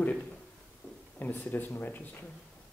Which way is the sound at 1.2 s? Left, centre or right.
Left.